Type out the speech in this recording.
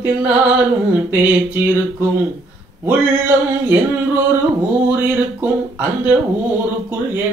பின்னாலும் பேச்சிருக்கும், உள்ளம் என்றொரு ஊர் இருக்கும், அந்த ஊருக்குள்.